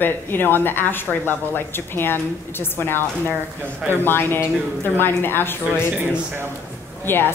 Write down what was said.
But, you know, on the asteroid level, like Japan just went out and they're mining the asteroids. And, yeah,